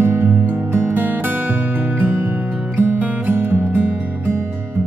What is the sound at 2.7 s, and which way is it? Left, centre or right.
Music, right.